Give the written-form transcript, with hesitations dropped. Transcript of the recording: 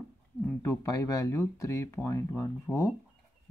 Into pi value 3.14.